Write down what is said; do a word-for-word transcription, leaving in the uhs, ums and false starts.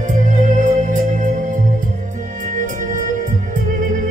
(no speech)